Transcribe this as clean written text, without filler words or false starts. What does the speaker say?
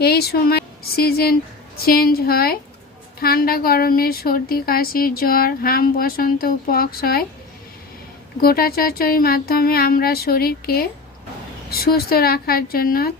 এই সময় season change হয়, ঠান্ডা গরমে সর্দি কাশি জ্বর হাম বসন্ত পক্স হয়। গোটা চচ্চড়ির মাধ্যমে আমরা শরীরকে সুস্থ রাখার জন্য।